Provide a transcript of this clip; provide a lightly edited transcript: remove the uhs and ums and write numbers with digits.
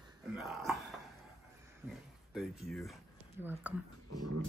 Nah. Thank you. You're welcome.